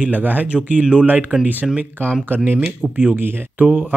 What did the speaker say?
लगा है, जो कि लो लाइट कंडीशन में काम करने में उपयोगी है। तो